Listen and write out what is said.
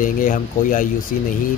देंगे, हम कोई IUC नहीं।